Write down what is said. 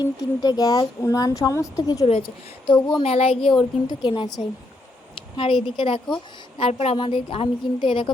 তিনটে গ্যাস, উনান সমস্ত কিছু রয়েছে, তবুও মেলায় গিয়ে ওর কিন্তু কেনা চাই। আর এদিকে দেখো, তারপর আমি কিন্তু এ দেখো।